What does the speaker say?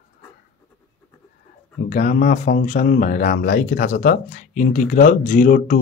Gamma function भनेर हामीलाई के थाहा छ त? Integral 0 to.